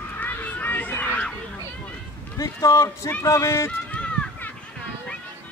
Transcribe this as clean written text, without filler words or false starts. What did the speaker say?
Viktor, připravit!